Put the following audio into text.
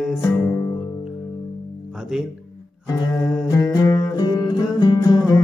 سول. بعدين.